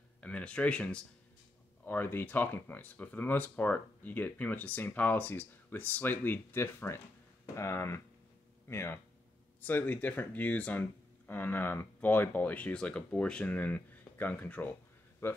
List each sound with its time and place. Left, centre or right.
0.2 s speech: centre
1.9 s speech: left